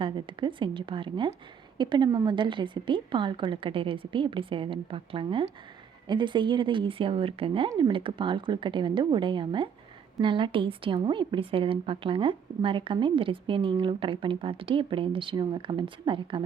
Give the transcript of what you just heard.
சாதத்துக்கு செஞ்சு பாருங்கள். இப்போ நம்ம முதல் ரெசிபி பால் கொழுக்கட்டை ரெசிபி எப்படி செய்கிறதுன்னு பார்க்கலாங்க. இது செய்கிறது ஈஸியாகவும் இருக்குங்க. நம்மளுக்கு பால் கொழுக்கட்டை வந்து உடையாமல் நல்லா டேஸ்டியாகவும் எப்படி செய்கிறதுன்னு பார்க்கலாங்க. மறக்காமல் இந்த ரெசிபியை நீங்களும் ட்ரை பண்ணி பார்த்துட்டு எப்படி இருந்துச்சுன்னு உங்கள் கமெண்ட்ஸை மறக்காமல்.